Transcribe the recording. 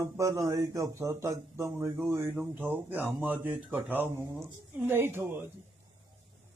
پہلاں ایک ہفتہ تک تم نے یوہ علم تھو کہ ہم اج ات کٹھا ہوواں گا؟ نہیں تھو جی۔